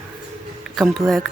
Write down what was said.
Комплект.